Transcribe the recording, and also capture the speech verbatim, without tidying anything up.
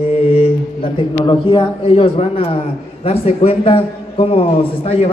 La tecnología, ellos van a darse cuenta cómo se está llevando.